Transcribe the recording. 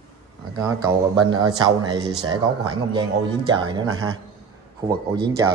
Có cầu bên sau này thì sẽ có khoảng không gian ô giếng trời nữa nè ha, khu vực ô giếng trời.